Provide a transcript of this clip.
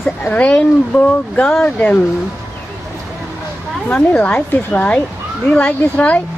Rainbow Garden. Mommy like this, right? Do you like this, right?